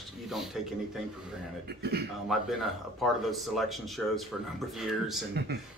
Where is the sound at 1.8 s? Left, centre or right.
Right.